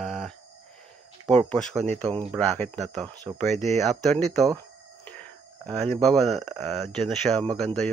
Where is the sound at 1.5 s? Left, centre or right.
Centre.